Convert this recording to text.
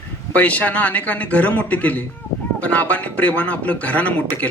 पैशानं अनेकांनी घरं मोठे केले, पण आबांनी प्रेमानं आपलं घराणं मोठं केलं.